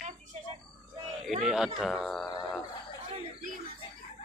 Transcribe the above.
Nah, ini ada.